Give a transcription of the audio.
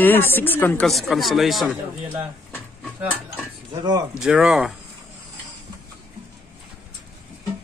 Six consolation. Zero. Zero.